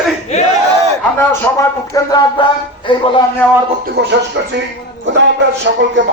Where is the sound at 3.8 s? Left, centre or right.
Right.